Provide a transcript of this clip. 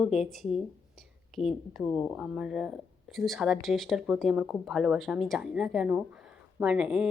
গেছি, কিন্তু আমার শুধু সাদা ড্রেসটার প্রতি আমার খুব ভালোবাসা। আমি জানি না কেন, মানে।